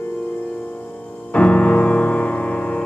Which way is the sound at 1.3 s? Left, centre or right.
Left.